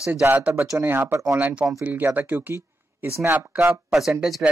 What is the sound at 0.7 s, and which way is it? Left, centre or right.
Speech, right.